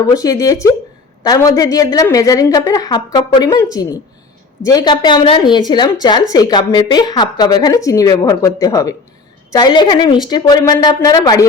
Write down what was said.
বসিয়ে দিয়েছি। তার মধ্যে দিয়ে দিলাম মেজারিং কাপের হাফ কাপ পরিমাণ চিনি। যেই কাপে আমরা নিয়েছিলাম চাল, সেই কাপ মেপে হাফ কাপ এখানে চিনি ব্যবহার করতে হবে। চাইলে এখানে মিষ্টির পরিমাণটা আপনারা বাড়িয়ে